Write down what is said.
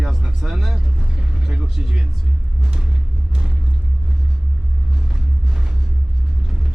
Przyjazne ceny, czego chcieć więcej.